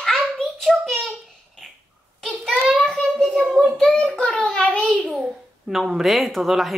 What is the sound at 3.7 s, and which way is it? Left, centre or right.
Child singing, centre.